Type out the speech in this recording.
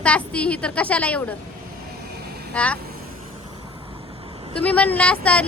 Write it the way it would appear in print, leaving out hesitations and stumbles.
असती ही तर कशाला एवढं? हा, तुम्ही म्हणलं असता.